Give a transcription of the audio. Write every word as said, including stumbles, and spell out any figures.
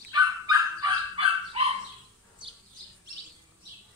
(no speech)